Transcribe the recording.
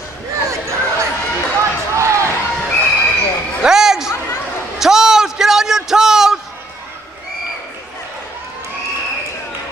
Legs! Toes! Get on your toes!